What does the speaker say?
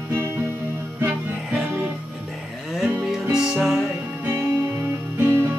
They had me on the side.